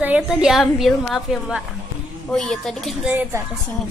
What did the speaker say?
Saya tadi ambil, maaf ya Mbak. Oh iya, tadi kan saya tak kesini.